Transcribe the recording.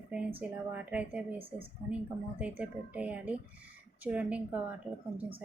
Friends, ఇలా water అయితే వేసేసుకొని ఇంకా మూత అయితే పెట్టేయాలి. చూడండి, ఇంకా వాటర్ కొంచెం.